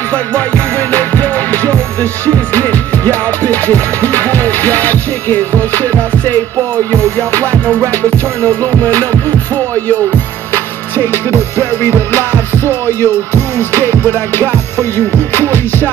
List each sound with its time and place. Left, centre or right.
0.1 s music: left
10.5 s music: left